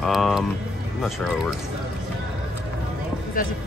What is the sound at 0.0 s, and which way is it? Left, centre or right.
Speech, centre.